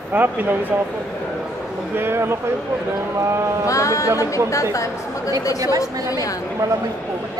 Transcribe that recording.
Ah, pinawisan ko po. Mag ano kayo po, malamig-lamig konti. Tatay. Mas maganda yung suot niyo yan. Malamig po.